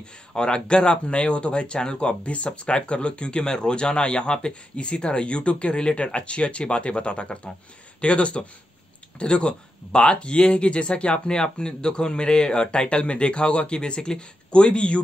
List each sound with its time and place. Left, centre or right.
0.3 s speech: left
11.3 s speech: left